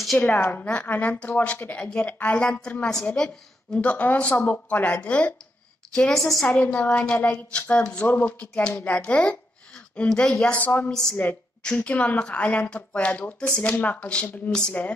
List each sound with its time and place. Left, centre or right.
0.2 s a woman's voice: left
5.9 s a woman's voice: centre
6.4 s a woman's voice: centre
10.6 s speech: left
10.9 s a woman's voice: centre
11.8 s a woman's voice: left